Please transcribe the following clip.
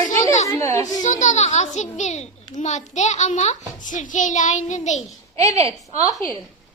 Gördünüz mü? Soda da asit bir madde ama sirkeyle aynı değil. Evet, aferin.